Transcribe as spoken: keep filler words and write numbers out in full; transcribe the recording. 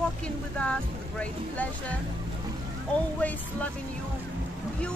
Walking with us with great pleasure, always loving you. You.